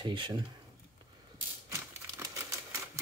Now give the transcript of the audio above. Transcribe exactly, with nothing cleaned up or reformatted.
Rotation.